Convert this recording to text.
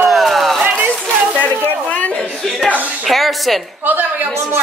That is so Is that a good one? Harrison. Hold on, we got one more.